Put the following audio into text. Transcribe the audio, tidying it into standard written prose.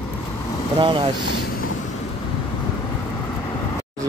Bananas.